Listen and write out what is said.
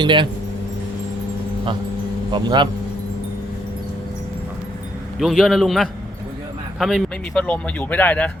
แดงๆอ่ะขอบคุณครับ ยุงเยอะนะลุงนะ เยอะมาก ถ้าไม่มีพัดลมมาอยู่ไม่ได้นะ